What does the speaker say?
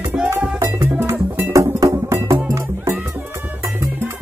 (no speech)